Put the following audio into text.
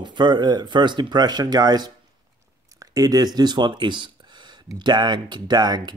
First impression, guys, this one is dank, dank,